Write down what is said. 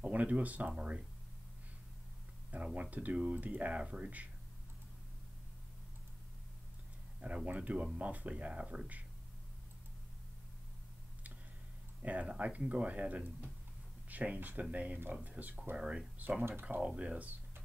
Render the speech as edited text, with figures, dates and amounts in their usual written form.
I want to do a summary, and I want to do the average, and I want to do a monthly average. And I can go ahead and change the name of this query. So I'm going to call this